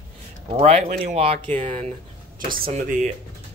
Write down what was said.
Right when you walk in, just some of the